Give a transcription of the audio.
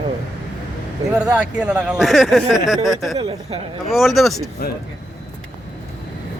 നീ വെറുതെ ആക്കിയല്ലടാ കള്ള. അപ്പോൾ all the best.